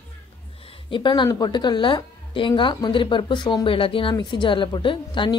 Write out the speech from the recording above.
இப்போ நான் அந்த பொட்டுக்கடலை, தேங்காய், முந்திரி பருப்பு, சோம்பு எல்லாத்தையும் நான் மிக்சி ஜாரில் போட்டு தண்ணி